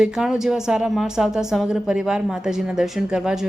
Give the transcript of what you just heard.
91 જેવા સારા માર્ક્સ આવતા સમગ્ર પરિવાર માતાજીના દર્શન કરવા.